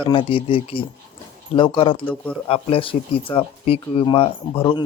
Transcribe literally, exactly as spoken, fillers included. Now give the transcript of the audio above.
करण्यात येते की लवकरात लवकर आपल्या शेतीचा पीक विमा भरून.